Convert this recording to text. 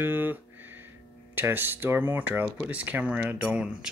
To test our motor, I'll put this camera down.